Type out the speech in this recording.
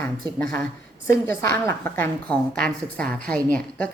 30 นะคะ ซึ่งจะสร้างหลักประกันของการศึกษาไทยเนี่ยก็